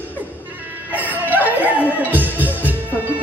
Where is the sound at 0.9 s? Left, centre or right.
Right.